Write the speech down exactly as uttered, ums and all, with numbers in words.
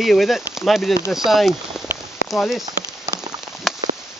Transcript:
Here with it, maybe they're saying, try this.